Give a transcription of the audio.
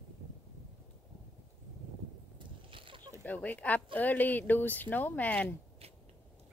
Should I wake up early, do snowman.